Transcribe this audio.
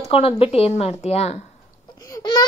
ಓದ್ಕೊಳೋದು ಬಿಟ್ಟು ಏನು ಮಾಡ್ತೀಯಾ?